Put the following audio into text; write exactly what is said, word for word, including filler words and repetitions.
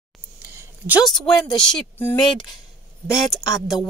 Just when the ship made berth at the.